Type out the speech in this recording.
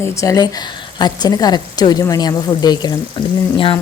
വെച്ചാൽ അച്ഛന് കറക്റ്റ് 1 മണിയാകുമ്പോൾ ഫുഡ് കഴിക്കണം. പിന്നെ ഞാൻ